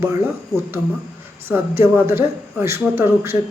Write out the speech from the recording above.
ಬಹಳ ಉತ್ತಮ. ಸಾಧ್ಯವಾದರೆ ಅಶ್ವತ್ಥ ವೃಕ್ಷಕ್ಕೆ.